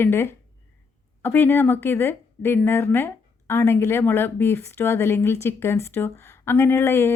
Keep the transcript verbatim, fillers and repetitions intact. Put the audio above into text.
ഉണ്ട്. അപ്പോൾ ഇനി നമുക്കിത് ഡിന്നറിന് ആണെങ്കിൽ നമ്മൾ ബീഫ് സ്റ്റോ അതല്ലെങ്കിൽ ചിക്കൻ സ്റ്റോ അങ്ങനെയുള്ള.